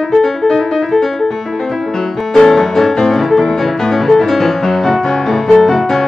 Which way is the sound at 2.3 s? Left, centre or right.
Centre.